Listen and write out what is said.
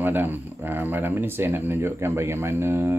Malam ini saya nak menunjukkan bagaimana